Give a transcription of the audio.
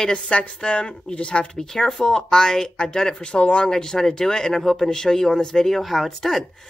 To sex them, you just have to be careful. I've done it for so long, I just know how to do it, and I'm hoping to show you on this video how it's done.